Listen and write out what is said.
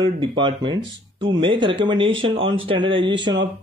Departments to make recommendation on standardization of